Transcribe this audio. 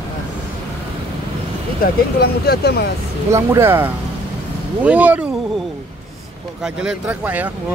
Ini daging tulang muda aja, Mas. Tulang muda. Waduh. Kok gak trek, Pak ya?